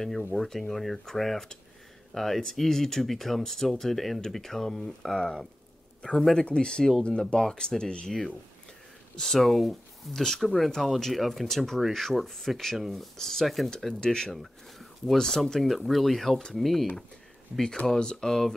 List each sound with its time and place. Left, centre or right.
0.3 s speech: centre
6.4 s speech: centre
9.1 s speech: centre
14.0 s speech: centre
14.3 s speech: centre
15.1 s speech: centre
17.8 s speech: centre